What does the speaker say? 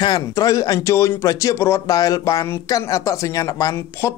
នត្រូវអញ្ជើញប្រជាពលរដ្ឋដែលបានកាន់អត្តសញ្ញាណប័ណ្ណផុត។